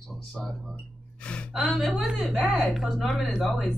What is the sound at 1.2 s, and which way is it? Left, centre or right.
Gasp, centre.